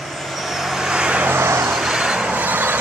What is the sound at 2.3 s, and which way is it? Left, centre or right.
Vehicle, right.